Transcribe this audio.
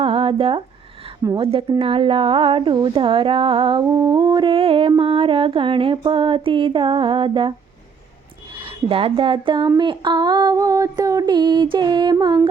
દાદા. મોદકના લાડુ ધરાવું રે મારા ગણપતિ દાદા. દાદા તમે આવો તો ડીજે.